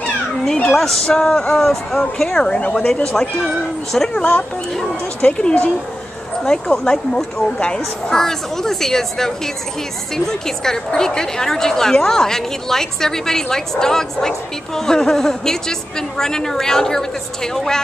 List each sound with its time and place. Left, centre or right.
0.0 s speech: centre
1.5 s a woman's voice: centre
4.1 s a woman's voice: left; by 17.8 s centre